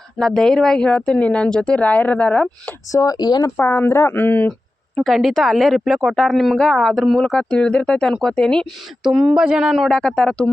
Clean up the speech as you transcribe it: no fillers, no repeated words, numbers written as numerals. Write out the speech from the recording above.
ನಾ ಧೈರ್ಯವಾಗಿ ಹೇಳ್ತೀನಿ, ನನ್ನ ಜೊತೆ ರಾಯರು ಅದಾರ. ಸೊ ಏನಪ್ಪ ಅಂದ್ರೆ ಖಂಡಿತ ಅಲ್ಲೇ ರಿಪ್ಲೈ ಕೊಟ್ಟಾರ ನಿಮ್ಗೆ, ಅದ್ರ ಮೂಲಕ ತಿಳಿದಿರ್ತೈತೆ ಅನ್ಕೋತೀನಿ. ತುಂಬ ಜನ ನೋಡಾಕತ್ತಾರ. ತುಂಬ.